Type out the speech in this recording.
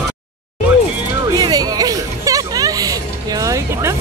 ये देखिए यार कितना।